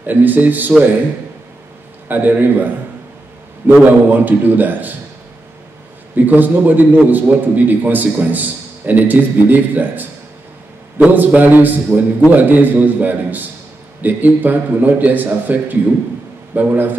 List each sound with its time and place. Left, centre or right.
0.0 s a man's voice: right
2.0 s a man's voice: right
6.1 s a man's voice: right